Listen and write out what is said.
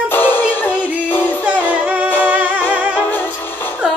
Skinny ladies that.